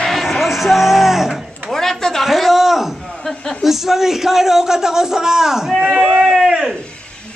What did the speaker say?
そしてこの後ろに控えるお方こそが。